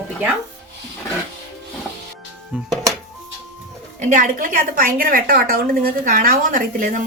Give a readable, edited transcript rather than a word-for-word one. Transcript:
ഒപ്പിക്കാം. എന്റെ അടുക്കളക്കകത്ത് ഭയങ്കര വെട്ടമാട്ടോ, അതുകൊണ്ട് നിങ്ങൾക്ക് കാണാമോ എന്നറിയത്തില്ല.